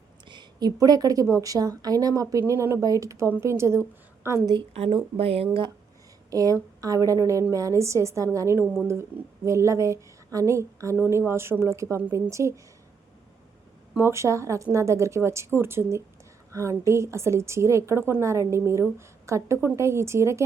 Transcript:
ఇప్పుడెక్కడికి మోక్ష? అయినా మా పిన్ని నన్ను బయటికి పంపించదు అంది అను భయంగా. ఏం ఆవిడను నేను మేనేజ్ చేస్తాను కానీ నువ్వు ముందు వెళ్ళవే అని అనుని వాష్రూమ్లోకి పంపించి మోక్ష రత్న దగ్గరికి వచ్చి కూర్చుంది. ఆంటీ, అసలు ఈ చీర ఎక్కడ కొన్నారండి మీరు? కట్టుకుంటే ఈ చీరకి.